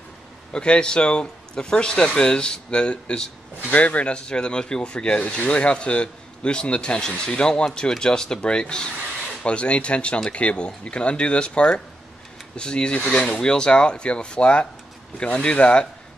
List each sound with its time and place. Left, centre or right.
0.5 s a man's voice: centre